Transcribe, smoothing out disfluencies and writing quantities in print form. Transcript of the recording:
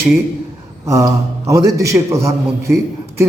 আমাদের দেশের প্রধানমন্ত্রী তিনি।